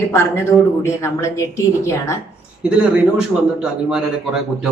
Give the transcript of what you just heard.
പറഞ്ഞതോടുകൂടി നമ്മൾ ഞെട്ടിയിരിക്കുകയാണ്. ഇതിൽ റിനോഷ് വന്നിട്ട് അഖിൽമാരെ കുറെ കുറ്റം.